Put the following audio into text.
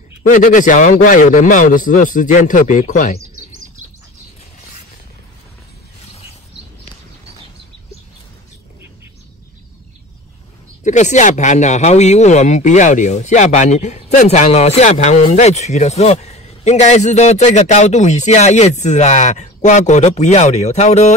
因为这个小黄瓜有的冒的时候时间特别快。这个下盘啊，毫无疑问我们不要留。下盘正常哦，下盘我们在取的时候，应该是说这个高度以下叶子啊、瓜果都不要留，差不多。